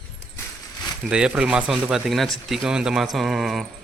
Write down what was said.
இந்த ஏப்ரல் மாதம் வந்து பார்த்திங்கன்னா சித்திக்கும் இந்த மாதம்.